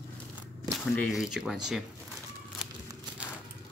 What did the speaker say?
Mình review cho các bạn xem.